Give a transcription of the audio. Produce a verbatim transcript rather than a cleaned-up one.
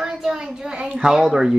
How old are you?